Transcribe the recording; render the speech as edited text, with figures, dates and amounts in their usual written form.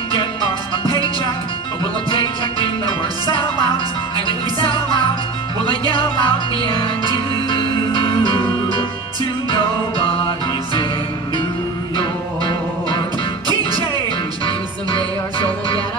Get us a paycheck, but will a paycheck mean that we're sellouts? And if we sell out, will they yell out me and you to nobodies in New York? Key change! Maybe someday our show will get